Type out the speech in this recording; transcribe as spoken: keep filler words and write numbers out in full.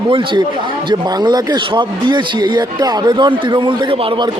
বলছে যে বাংলাকে সব দিয়েছি, এই একটা আবেদন তৃণমূল থেকে বারবার।